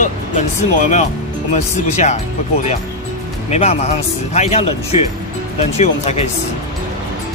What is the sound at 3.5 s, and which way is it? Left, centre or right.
Speech, left.